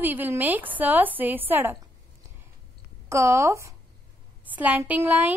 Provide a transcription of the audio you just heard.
We will make sa se sadak. Curve, slanting line.